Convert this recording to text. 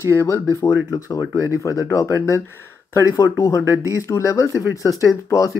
Achievable before it looks forward to any further drop. And then 34,200, these two levels, if it sustains, possibly.